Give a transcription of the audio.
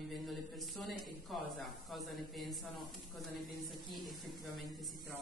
Vivendo le persone e cosa ne pensano, cosa ne pensa chi effettivamente si trova.